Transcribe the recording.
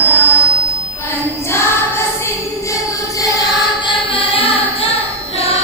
Punjab Sindh Gujarat Maratha.